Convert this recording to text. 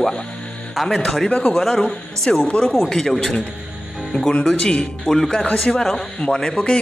ଆମେ ଧରିବାକୁ ଗଲାରୁ ସେ ଉପରକୁ ଉଠି ଯାଉଛନ୍ତି। ଗୁଣ୍ଡୁଚି ଉଲ୍କା ଖସିବାର ମନେ ପକେଇ।